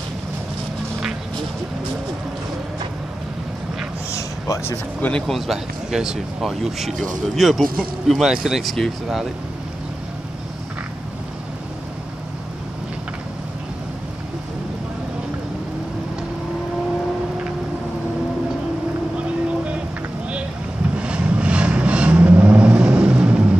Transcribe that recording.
Watch, when he comes back, he goes to him, oh, you're shit, you are. I go, yeah, but you make an excuse about it.